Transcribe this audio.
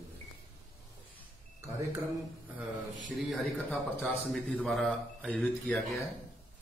कार्यक्रम श्री हरिकथा प्रचार समिति द्वारा आयोजित किया गया है।